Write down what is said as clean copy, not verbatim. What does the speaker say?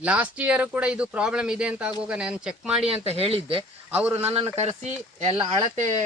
Last year ಕೂಡ ಇದು problem ಇದೆ ಅಂತ ಆಗುವಾಗ ನಾನು ಚೆಕ್ ಮಾಡಿ ಅಂತ ಹೇಳಿದ್ದೆ. ಅವರು ನನ್ನನ್ನು ಕರೆಸಿ ಎಲ್ಲ ಅಳತೆ.